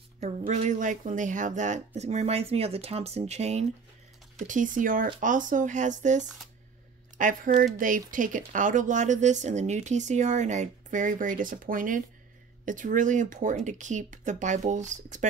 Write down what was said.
I really like when they have that. It reminds me of the Thompson chain. The TCR also has this. I've heard they've taken out a lot of this in the new TCR, and I'm very, very disappointed. It's really important to keep the Bibles, especially.